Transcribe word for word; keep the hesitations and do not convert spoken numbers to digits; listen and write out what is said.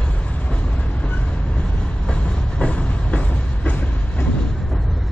(no speech)